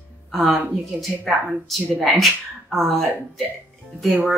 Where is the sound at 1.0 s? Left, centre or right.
Centre.